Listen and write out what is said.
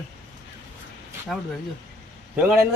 சாப்பிட்டு பாருங்க. தேங்காய்.